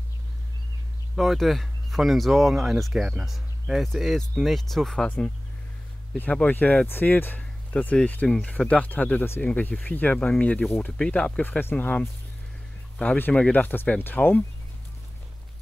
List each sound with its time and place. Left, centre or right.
1.1 s speech: centre
5.0 s speech: centre
6.3 s speech: centre